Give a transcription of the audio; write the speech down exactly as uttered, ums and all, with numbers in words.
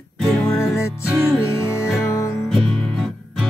Didn't wanna let you in.